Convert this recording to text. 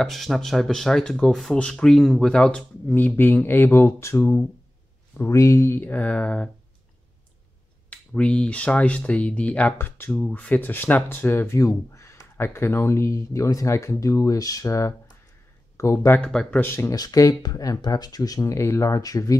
Apps snapped side by side to go full screen without me being able to resize the app to fit a snapped view. The only thing I can do is go back by pressing escape and perhaps choosing a larger video.